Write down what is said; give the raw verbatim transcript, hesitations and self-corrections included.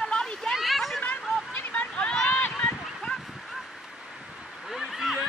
Lotte igen. Kom i mellemrum. Ind i mellemrum. Ind i mellemrum. Kom. Rolig, Fie.